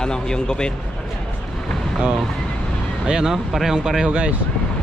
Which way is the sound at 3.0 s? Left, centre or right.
Centre.